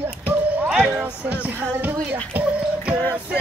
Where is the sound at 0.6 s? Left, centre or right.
Centre.